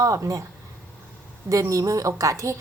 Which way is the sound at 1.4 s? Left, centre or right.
Right.